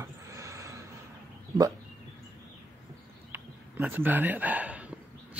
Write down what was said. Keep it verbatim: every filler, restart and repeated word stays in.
But that's about it.